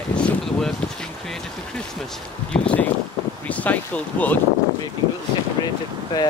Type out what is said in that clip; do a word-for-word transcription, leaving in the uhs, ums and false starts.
Some of the work that's been created for Christmas using recycled wood, making little decorative uh,